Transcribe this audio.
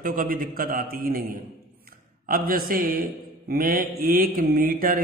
तो कभी दिक्कत आती ही नहीं है। अब जैसे मैं 1 मीटर।